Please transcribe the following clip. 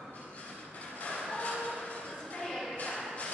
Let's try the other side.